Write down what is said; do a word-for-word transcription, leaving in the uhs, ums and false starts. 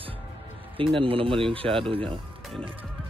Tingnan mo naman yung shadow niya, oh. You know.